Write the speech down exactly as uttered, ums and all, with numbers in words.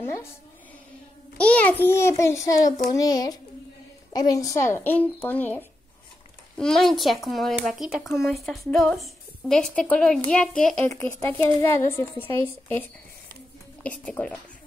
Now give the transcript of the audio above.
Más. Y aquí he pensado poner, he pensado en poner manchas como de vaquitas como estas dos, de este color, ya que el que está aquí al lado, si os fijáis, es este color.